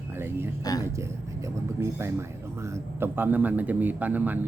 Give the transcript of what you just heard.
อะไรเงี้ยก็ไม่เจอ เดี๋ยววันพรุ่งนี้ไปใหม่ก็มาตรงปั๊มน้ำมันมันจะมีปั๊มน้ำมัน